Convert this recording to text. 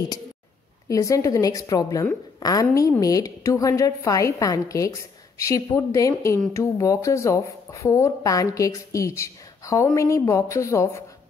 Listen to the next problem. Amy made 205 pancakes. She put them in two boxes of 4 pancakes each. How many boxes of